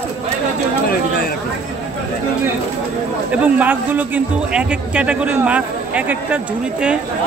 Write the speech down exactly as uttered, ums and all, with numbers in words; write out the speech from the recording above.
এবং মাছগুলো কিন্তু এক এক ক্যাটাগরির মাছ এক একটা ঝুড়িতে।